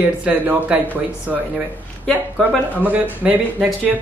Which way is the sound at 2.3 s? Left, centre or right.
Centre.